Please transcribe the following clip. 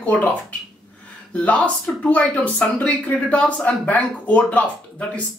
Overdraft. Last two items, sundry creditors and bank overdraft, that is